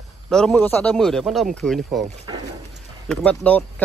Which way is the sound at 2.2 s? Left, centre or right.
Centre.